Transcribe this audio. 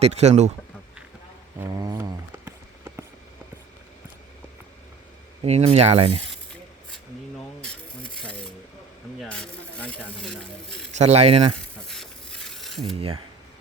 ติดเครื่องดู ครับ อ๋อ นี่น้ำยาอะไรเนี่ย อันนี้น้องมันใส่น้ำยาล้างจานธรรมดา สไลด์เนี่ยนะ ครับ นี่ยะ